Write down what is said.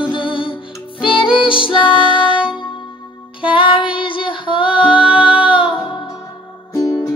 The finish line carries you home.